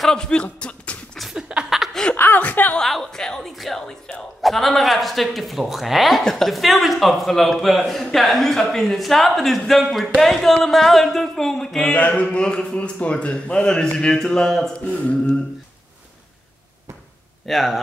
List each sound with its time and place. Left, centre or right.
0.0 s speech: centre
1.3 s laughter: centre
1.8 s chuckle: centre
2.1 s chuckle: left
2.8 s a man's voice: centre
11.9 s speech: left
17.5 s a man's voice: centre